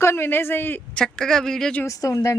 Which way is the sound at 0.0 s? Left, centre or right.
Left.